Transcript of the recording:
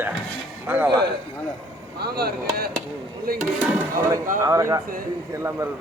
மாங்காவா? மாங்காய் இருக்கு, முள்ளங்கி, அவரைக்காய், பீன்ஸ் எல்லாமே இருக்குது.